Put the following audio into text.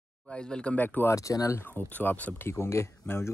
Guys welcome back to our channel, hope so आप सब ठीक होंगे। मैं हूं।